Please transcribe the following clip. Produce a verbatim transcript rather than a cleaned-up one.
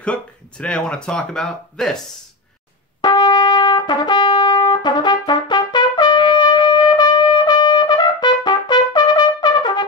Cook. Today I want to talk about this.